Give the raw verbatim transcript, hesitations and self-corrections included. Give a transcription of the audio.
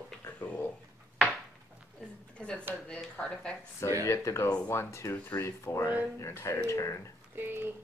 Cool. Cuz it's uh the card effects. Yeah. So you have to go one, two, three, four One, your entire two, turn. Three.